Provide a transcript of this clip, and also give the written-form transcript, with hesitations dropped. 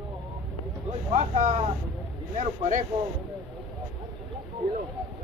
Doy paja, dinero parejo.